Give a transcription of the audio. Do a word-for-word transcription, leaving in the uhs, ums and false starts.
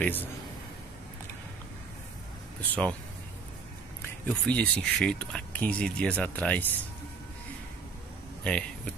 Beleza. Pessoal, eu fiz esse enxerto há quinze dias atrás. É, eu